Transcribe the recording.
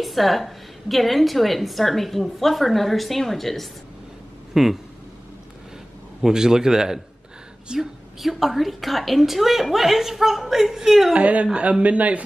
Lisa get into it and start making fluffernutter sandwiches. Would you look at that? You already got into it? What is wrong with you? I had a midnight.